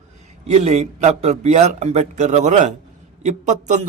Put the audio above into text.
ಇಲ್ಲಿ doctor BR Ambedkar ಅವರ 21.